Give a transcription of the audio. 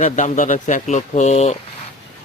এটার দাম দর রাখছে 1 লক্ষ।